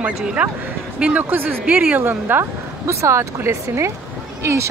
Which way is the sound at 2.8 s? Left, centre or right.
Right.